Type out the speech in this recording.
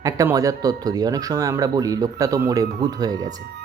একটা মজার তথ্য দিই, অনেক সময় আমরা বলি লোকটা তো মরে ভূত হয়ে গেছে।